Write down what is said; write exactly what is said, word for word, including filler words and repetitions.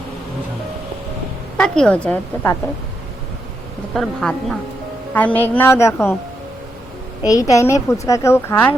তা কী হয়েছে তো তাতে, এটা তোর ভাত না। আর মেঘনাও দেখো, এই টাইমে ফুচকা কেউ খায়?